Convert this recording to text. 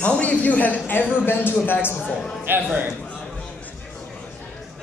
How many of you have ever been to a PAX before? Ever.